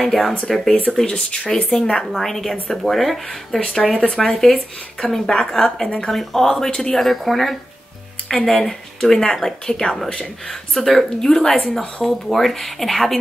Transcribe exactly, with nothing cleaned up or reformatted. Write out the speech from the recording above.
Down, so they're basically just tracing that line against the border. They're starting at the smiley face, coming back up, and then coming all the way to the other corner, and then doing that like kick out motion. So they're utilizing the whole board and having